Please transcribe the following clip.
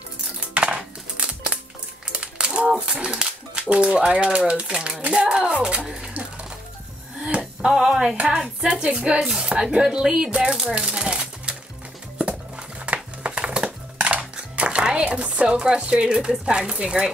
Oh. Ooh, I got a rose one. No! Oh, I had such a good lead there for a minute. I am so frustrated with this packaging right